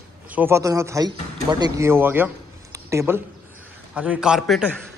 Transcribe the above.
Sofa तो यहाँ था ही, बट एक ये हुआ गया टेबल। आज ये कारपेट है।